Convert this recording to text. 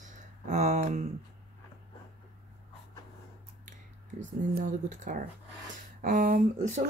It's not a good card. So.